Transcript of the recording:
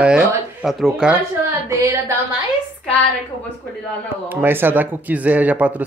É, pra trocar. Uma geladeira da mais cara que eu vou escolher lá na loja. Mas se a Dako quiser já patrocinar.